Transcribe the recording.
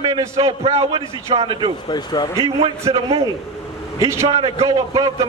Man is so proud. What is he trying to do? Space travel. He went to the moon. He's trying to go above the